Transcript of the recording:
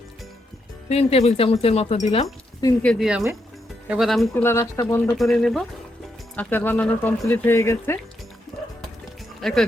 3 table চামচের মতো দিলাম 3 কেজি আমে। এবার আমি চুলার আঁচটা বন্ধ করে নেব। আচার বানানো কমপ্লিট হয়ে গেছে। একটা।